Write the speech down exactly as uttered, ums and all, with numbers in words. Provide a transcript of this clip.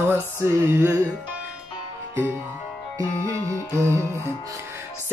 Wase. Eh, eh, eh.